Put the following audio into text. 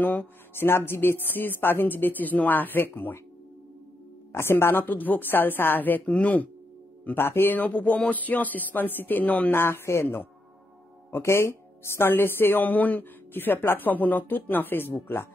Nou, si n ap di betiz, pa vin di betiz nou avèk mwen. Pase m pa nan tout voksal sa avèk nou. M pa peye nou pou pwomosyon, sispann site non m nan afè nou. Ok? Stanley se yon moun ki fè platfòm pou nou tout nan Facebook la.